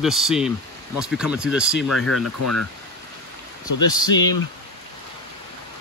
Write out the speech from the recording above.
This seam must be coming through this seam right here in the corner. So this seam.